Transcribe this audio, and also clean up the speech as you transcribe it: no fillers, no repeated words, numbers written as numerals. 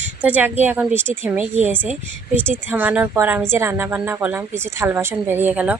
তো যাক গিয়ে এখন বৃষ্টি থেমে গিয়েছে। বৃষ্টি থামানোর পর আমি যে রান্না বান্না করলাম, কিছু থাল বাসন বেরিয়ে গেল।